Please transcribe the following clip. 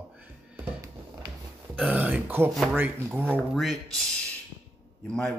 Incorporate and grow rich. You might